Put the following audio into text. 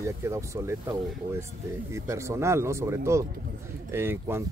Ya queda obsoleta y personal, ¿no? Sobre todo. En cuanto